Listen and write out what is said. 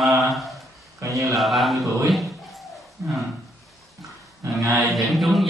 coi như là 30 tuổi. Ngài dẫn chúng.